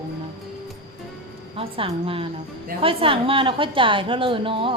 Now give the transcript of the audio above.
นะ เอาสั่งมาเนาะค่อยสั่งมาเนาะค่อยจ่ายเท่าเลยเนาะ.